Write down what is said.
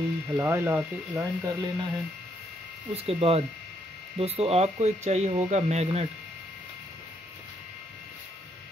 हिला हिला के अलाइन कर लेना है। उसके बाद दोस्तों आपको एक चाहिए होगा मैग्नेट।